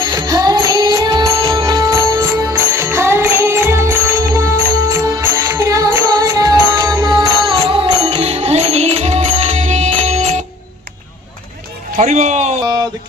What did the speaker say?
Hare Rama, Hare Rama, Rama Rama, Hare Hare. Haribol.